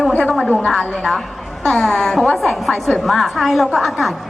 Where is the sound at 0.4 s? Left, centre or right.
Left.